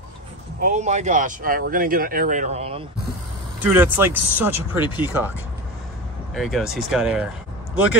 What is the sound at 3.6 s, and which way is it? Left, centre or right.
Speech, centre.